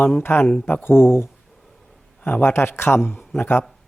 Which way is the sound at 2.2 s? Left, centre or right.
Left.